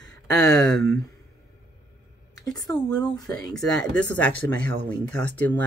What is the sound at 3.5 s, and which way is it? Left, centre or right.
Speech, centre.